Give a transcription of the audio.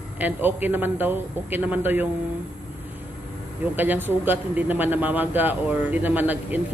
And okay naman daw yung kanyang sugat, hindi naman namamaga or hindi naman nag